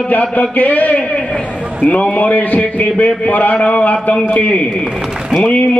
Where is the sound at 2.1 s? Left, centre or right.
Left.